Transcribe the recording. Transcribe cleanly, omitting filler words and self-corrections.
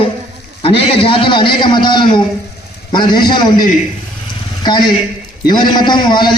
అనేక జాతులు, అనేక మతాలను మన దేశంలో ఉండేవి. కానీ ఎవరి మతం వాళ్ళది.